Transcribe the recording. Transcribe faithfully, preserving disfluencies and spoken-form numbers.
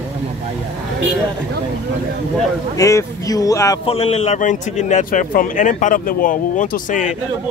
If you are following the Liberian T V Network from any part of the world, we want to say